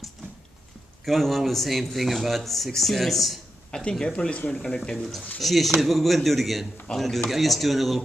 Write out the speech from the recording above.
Going along with the same thing about success. I think April is going to conduct table talks. Right? She is. We're going to do it again. We're going to do it again. I'm just doing a little.